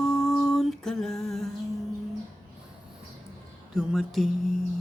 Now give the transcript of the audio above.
Ka lang dumating.